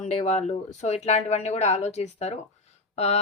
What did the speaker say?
ఉండేవాళ్ళు. సో ఇట్లాంటివన్నీ కూడా ఆలోచిస్తారు.